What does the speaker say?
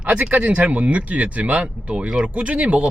아직까지는 잘 못 느끼겠지만 또 이거를 꾸준히 먹어.